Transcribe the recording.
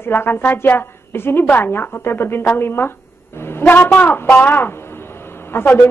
Silakan saja. Di sini banyak hotel berbintang 5. Nggak apa-apa. Asal Dewi.